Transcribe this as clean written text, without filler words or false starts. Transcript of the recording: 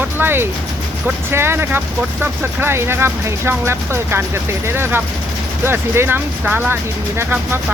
ดไลค์กดแชร์นะครับ กด Subscribe นะครับ ให้ช่องแรปเตอร์การเกษตรได้ด้วยครับ เพื่อสิได้นำสาระดีๆนะครับมาฝาก